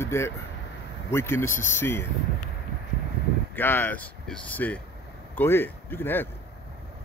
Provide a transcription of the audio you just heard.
That wickedness is sin. Guys, is said, go ahead, you can have it.